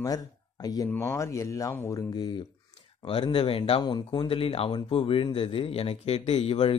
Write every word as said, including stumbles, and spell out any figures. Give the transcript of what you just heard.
ஐயன்மார் எல்லாம் ஒருங்கு. வருந்த வேண்டாம், உன் கூந்தலில் அவன் பூ விழுந்தது என கேட்டு இவள்.